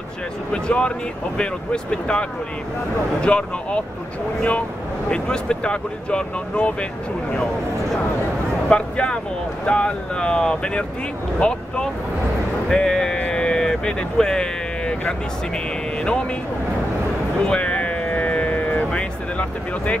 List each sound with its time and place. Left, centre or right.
0.5 s speech: centre
8.6 s speech: centre
17.5 s a sound: centre